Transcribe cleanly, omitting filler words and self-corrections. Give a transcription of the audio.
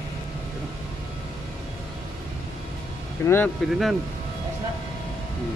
Pwede na yan, pwede na yan. Ayos na.